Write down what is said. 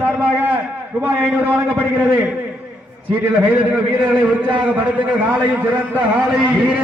சார்பாக ரூபாய் 500 வழங்கப்படுகிறது. சீட்டில் கைதட்டுங்கள், வீரர்களை உற்சாகப்படுத்துங்கள். காலையும் சிறந்த காலை.